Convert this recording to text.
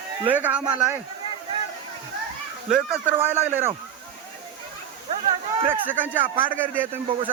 लय घाम आलाय, लय कसतर व्हायला लागले राव. प्रेक्षकांची अफाट गर्दी आहे, तुम्ही बघू शकता.